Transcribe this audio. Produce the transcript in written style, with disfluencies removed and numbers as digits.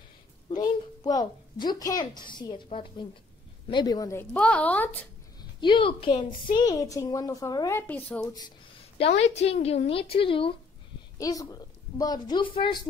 Link? Well, you can't see it, but Link. Maybe one day. But you can see it in one of our episodes. The only thing you need to do is, but you first.